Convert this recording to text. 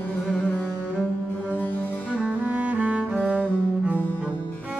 (no speech)